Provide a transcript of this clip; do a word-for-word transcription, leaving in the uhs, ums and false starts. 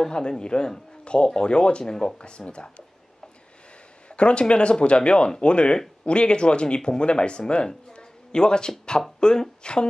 하는 일은 더 어려워지는 것 같습니다. 그런 측면에서 보자면 오늘 우리에게 주어진 이 본문의 말씀은 이와 같이 바쁜 현